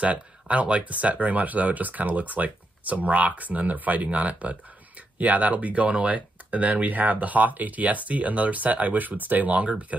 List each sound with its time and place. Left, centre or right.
0.0 s speech: right